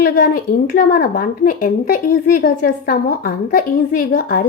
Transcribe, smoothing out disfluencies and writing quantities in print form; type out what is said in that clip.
గాను ఇంట్లో మన వంటని ఎంత ఈజీగా చేస్తామో అంత ఈజీగా.